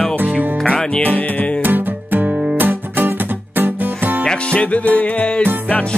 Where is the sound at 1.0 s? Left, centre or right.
Left.